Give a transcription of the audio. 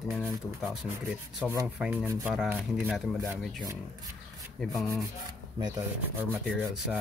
Yan ng 2000 grit. Sobrang fine yan para hindi natin madamage yung ibang metal or material sa